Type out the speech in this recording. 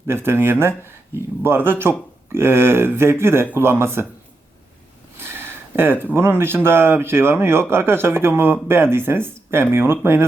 Defterin yerine. Bu arada çok zevkli de kullanması. Evet, bunun dışında bir şey var mı? Yok. Arkadaşlar, videomu beğendiyseniz beğenmeyi unutmayınız.